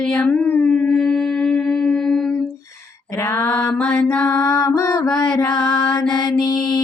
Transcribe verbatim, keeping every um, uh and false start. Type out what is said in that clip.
രാമനാമവരാനനേ.